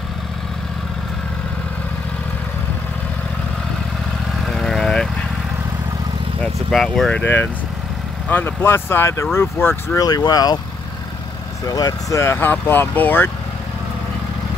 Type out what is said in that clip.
All right, that's about where it ends. On the plus side, the roof works really well. So let's hop on board.